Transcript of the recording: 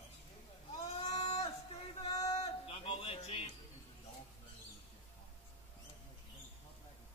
Oh, Steven! Don't bowl there, champ.